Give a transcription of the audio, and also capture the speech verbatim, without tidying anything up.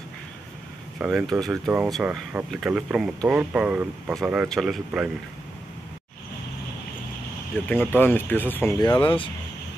Sale, entonces ahorita vamos a aplicarles promotor para pasar a echarles el primer. Ya tengo todas mis piezas fondeadas.